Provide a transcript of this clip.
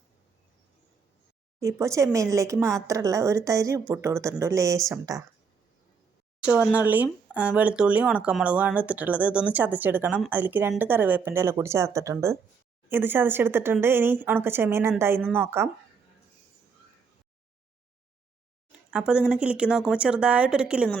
ഇപ്പോൾ ചെമ്മീനിലേക്ക് മാത്രമുള്ള ഒരു തരി ഉപ്പിട്ട് കൊടുത്തിട്ടുണ്ട്, ലേശം ട്ടാ. ചുവന്നുള്ളിയും വെളുത്തുള്ളിയും ഉണക്കമുളകുമാണ് എടുത്തിട്ടുള്ളത്. ഇതൊന്ന് ചതച്ചെടുക്കണം. അതിലേക്ക് 2 കറിവേപ്പിന്റെ ഇല കൂടി ചേർത്തിട്ടുണ്ട്. ഇത് ചതച്ചെടുത്തിട്ടുണ്ട്. ഇനി ഉണക്കച്ചെമ്മീൻ എന്തായിന്ന് നോക്കാം. അപ്പോൾ ഇതിങ്ങനെ കിലുക്കി നോക്കുമ്പോൾ ചെറുതായിട്ടൊരു കിലുങ്ങും.